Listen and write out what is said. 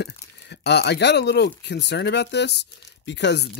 I got a little concerned about this because